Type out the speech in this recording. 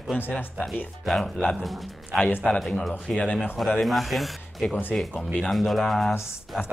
Pueden ser hasta 10. Claro, ahí está la tecnología de mejora de imagen que consigue, combinando hasta